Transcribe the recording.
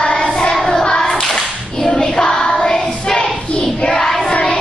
Cephalopod. You may call it squid, keep your eyes on it.